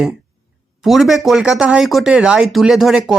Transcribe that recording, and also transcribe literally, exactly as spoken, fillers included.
পূর্বে কলকাতা হাইকোর্টের রায় তুলে ধরে।